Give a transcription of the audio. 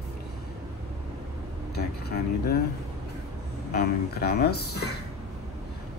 Так, qaniydi? Mana bunga kiramiz.